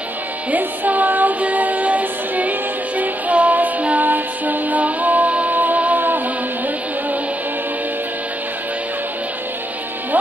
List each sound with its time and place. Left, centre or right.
0.5 s music: right